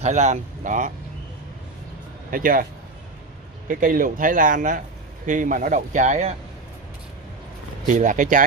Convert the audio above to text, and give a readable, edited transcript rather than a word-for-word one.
Thái Lan đó, thấy chưa? Cái cây lựu Thái Lan á, khi mà nó đậu trái á thì là cái trái.